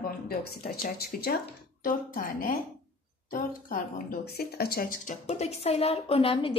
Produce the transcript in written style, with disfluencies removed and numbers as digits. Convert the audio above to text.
Karbondioksit açığa çıkacak. 4 tane 4 karbondioksit açığa çıkacak. Buradaki sayılar önemli değil.